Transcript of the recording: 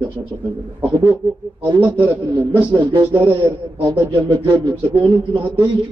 Yaxşıdan çoxdan görmür. Axı bu Allah tərəfindən, məsələn, gözləri əgər anadan gəlmə görməyibsə, bu onun günahı deyil ki.